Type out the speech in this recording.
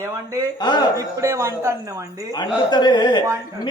ఏమండి, ఇప్పుడే వంట అన్నామండి. అండుతరే.